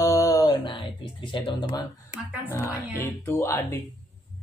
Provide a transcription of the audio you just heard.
Nah, itu istri saya teman-teman. Makan Nah, semuanya. itu adik.